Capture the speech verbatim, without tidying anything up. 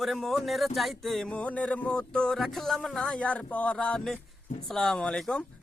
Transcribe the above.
ওরে মনের চাইতে মনের মতো রাখলাম না আর পরাণে। আসসালামু আলাইকুম।